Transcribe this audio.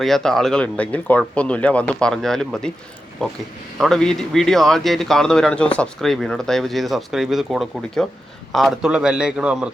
അറിയാത്ത ആളുകളുണ്ടെങ്കിൽ കുഴപ്പമൊന്നുമില്ല, വന്ന് പറഞ്ഞാലും മതി. ഓക്കെ, നമ്മുടെ വീഡിയോ ആദ്യമായിട്ട് കാണുന്നവരാണെന്ന് വെച്ചാൽ സബ്സ്ക്രൈബ് ചെയ്യണം കേട്ടോ. ദയവ് ചെയ്ത് സബ്സ്ക്രൈബ് ചെയ്ത് കൂടെ കൂടിക്കോ. ആ അടുത്തുള്ള ബെല്ലൈക്കണോ.